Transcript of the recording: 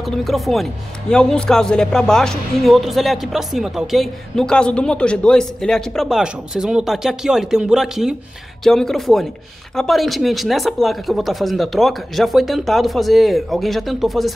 Do microfone. Em alguns casos ele é para baixo, em outros ele é aqui para cima, tá ok? No caso do Moto G2, ele é aqui para baixo, ó. Vocês vão notar que aqui, ó, ele tem um buraquinho, que é o microfone. Aparentemente, nessa placa que eu vou estar fazendo a troca, já foi tentado fazer, alguém já tentou fazer